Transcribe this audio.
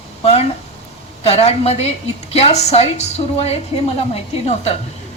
पण कराडमध्ये इतक्या साईट्स सुरू आहेत हे मला माहिती नव्हतं.